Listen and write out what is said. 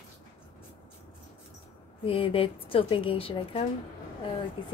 Yeah, they're still thinking, should I come? Oh, you can see.